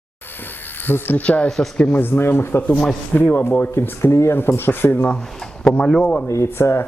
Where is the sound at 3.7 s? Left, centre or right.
Left.